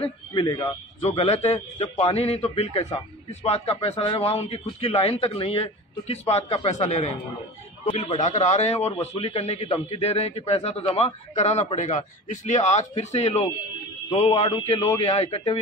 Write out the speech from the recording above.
मिलेगा, जो गलत है। जब पानी नहीं तो बिल कैसा, किस बात का पैसा ले रहे हैं? वहाँ उनकी खुद की लाइन तक नहीं है तो किस बात का पैसा ले रहे हैं वो लोग? तो बिल बढ़ाकर आ रहे हैं और वसूली करने की धमकी दे रहे हैं कि पैसा तो जमा कराना पड़ेगा। इसलिए आज फिर से ये लोग, दो वार्डों के लोग यहाँ इकट्ठे हुए।